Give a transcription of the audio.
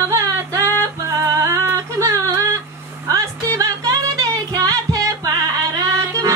त पखमा अस्ति भर्खर देख्या थिए पारकमा।